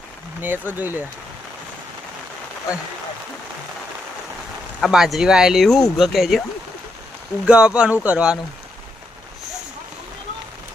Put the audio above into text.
ને તો જોઈ લે, આ બાજરી વાયેલી હું ઉગ કેજો, ઉગાવા પણ શું કરવાનું?